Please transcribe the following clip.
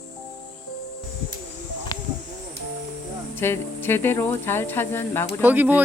제대로 잘 찾은 마구령 거기 뭐.